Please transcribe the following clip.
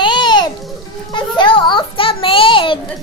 Map. I fell off the map.